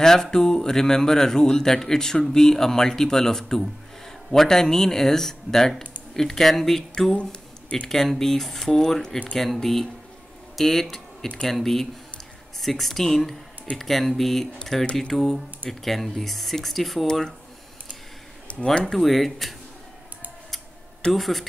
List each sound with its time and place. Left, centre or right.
0.0 s speech: centre
18.5 s a sound: left
18.9 s speech: centre
21.1 s speech: centre